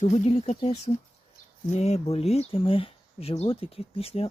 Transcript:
Цього делікатесу не болітиме животик, як після.